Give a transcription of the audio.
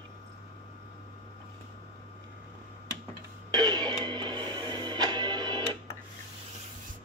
(no speech)